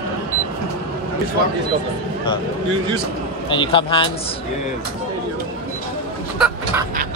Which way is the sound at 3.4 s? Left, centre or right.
Centre.